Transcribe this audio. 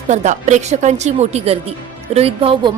स्पर्धा, प्रेक्षकांची मोठी गर्दी. रोहित भाऊ.